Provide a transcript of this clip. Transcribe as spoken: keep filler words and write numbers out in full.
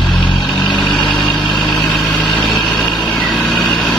(no speech)